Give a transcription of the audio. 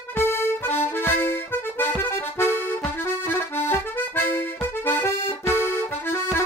(no speech)